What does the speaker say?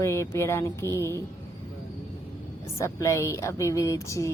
వేపించడానికి supply అవి ఇవి తెచ్చి.